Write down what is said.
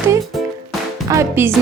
А пізніше.